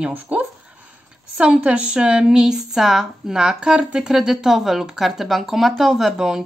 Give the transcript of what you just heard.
Pieniążków. Są też miejsca na karty kredytowe lub karty bankomatowe bądź